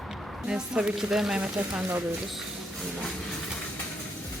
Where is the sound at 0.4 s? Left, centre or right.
Centre.